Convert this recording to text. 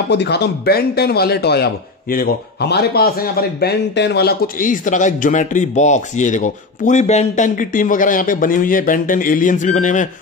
आपको दिखाता हूँ बेन 10 वाले टॉय। अब ये देखो हमारे पास है यहाँ पर एक बेन 10 वाला कुछ इस तरह का एक ज्योमेट्री बॉक्स। ये देखो पूरी बेन 10 की टीम वगैरह यहाँ पे बनी हुई है, बेन 10 एलियंस भी बने हुए हैं।